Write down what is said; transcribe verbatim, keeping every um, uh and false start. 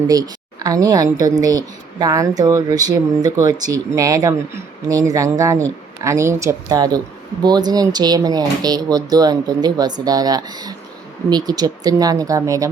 అని అంటుంది. దాంతో ఋషి ముందుకు వచ్చి, మేడం నేను రంగాని అని చెప్తాడు. భోజనం చేయమని అంటే వద్దు అంటుంది వసుధార. మీకు చెప్తున్నానుగా మేడం.